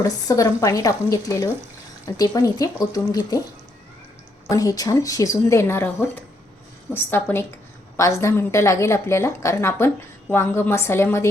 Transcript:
थोडंसं गरम पाणी टाकून घेतलेलं आणि ते पण इथे ओतून घेते. पण हे छान शिजून देणार आहोत. मस्त आपण एक 5-10 मिनटं लागेल आपल्याला, कारण आपण वांगं मसाल्यामध्ये.